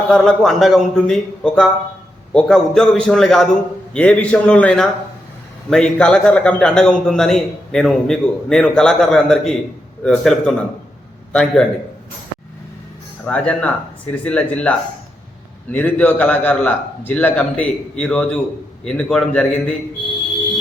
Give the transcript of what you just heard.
కళాకారులకు అండగా ఉంటుంది. ఒక ఉద్యోగ విషయంలో కాదు, ఏ విషయంలోనైనా ఈ కళాకారుల కమిటీ అండగా ఉంటుందని నేను కళాకారులందరికీ తెలుపుతున్నాను. Thank you అండి. రాజన్న సిరిసిల్ల జిల్లా నిరుద్యోగ కళాకారుల జిల్లా కమిటీ ఈరోజు ఎన్నుకోవడం జరిగింది.